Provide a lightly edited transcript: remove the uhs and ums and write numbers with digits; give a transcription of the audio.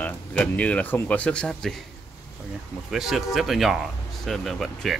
Gần như là không có xước sát gì. Một vết xước rất là nhỏ, sơn là vận chuyển.